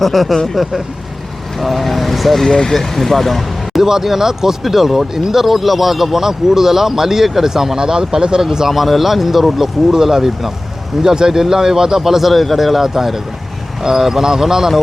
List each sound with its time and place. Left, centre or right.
0.0 s speech: centre
2.5 s speech: centre
2.7 s speech: centre
3.8 s speech: centre
8.4 s speech: centre
9.9 s speech: centre
11.0 s speech: right
12.3 s speech: centre
13.8 s speech: centre